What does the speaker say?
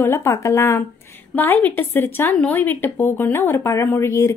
பார்க்கலாம். வாய் விட்டு சிரிச்சா நோய் விட்டு போகும்னு ஒரு பழமொழி இருக்கு.